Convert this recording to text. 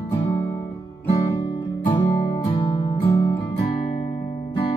(no speech)